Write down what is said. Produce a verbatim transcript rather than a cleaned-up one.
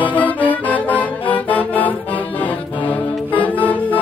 (no speech)